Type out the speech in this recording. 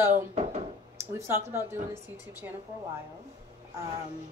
So we've talked about doing this YouTube channel for a while.